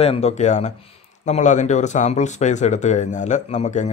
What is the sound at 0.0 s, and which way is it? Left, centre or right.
Speech, left.